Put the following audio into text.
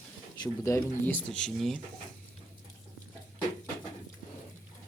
Чи буде він їсти, чи ні.